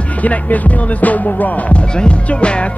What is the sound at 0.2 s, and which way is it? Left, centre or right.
Music, left.